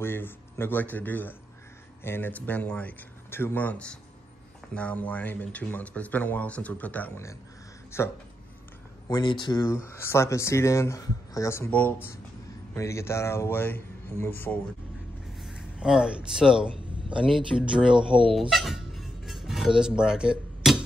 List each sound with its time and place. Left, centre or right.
0.0 s speech: centre
9.1 s speech: centre
17.9 s speech: centre
18.5 s music: centre